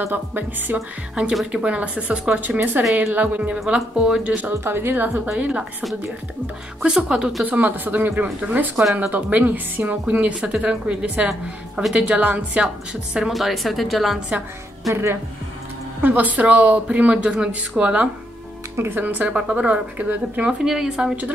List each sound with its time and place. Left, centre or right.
0.3 s speech: right
1.2 s a woman's voice: right
2.4 s speech: right
3.7 s a woman's voice: centre
4.4 s speech: right
5.4 s a woman's voice: right
6.8 s a woman's voice: centre
7.4 s a woman's voice: right
12.6 s a woman's voice: centre
13.3 s a woman's voice: centre
16.0 s a woman's voice: right
18.9 s a woman's voice: right
20.4 s a woman's voice: centre